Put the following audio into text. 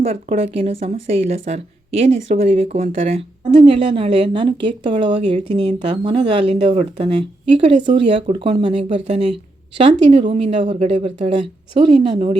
ಬರ್ದ್ಕೊಡೋಕ್ಕೇನು ಸಮಸ್ಯೆ ಇಲ್ಲ ಸರ್, ಏನು ಹೆಸರು ಬರೀಬೇಕು ಅಂತಾರೆ. ಅದನ್ನೆಲ್ಲ ನಾಳೆ ನಾನು ಕೇಕ್ ತಗೊಳ್ಳೋವಾಗ ಹೇಳ್ತೀನಿ ಅಂತ ಮನೋಜ ಅಲ್ಲಿಂದ ಹೊರಡ್ತಾನೆ. ಈ ಕಡೆ ಸೂರ್ಯ ಕುಡ್ಕೊಂಡು ಮನೆಗೆ ಬರ್ತಾನೆ. ಶಾಂತಿನೂ ರೂಮಿಂದ ಹೊರಗಡೆ ಬರ್ತಾಳೆ. ಸೂರ್ಯನ ನೋಡಿ.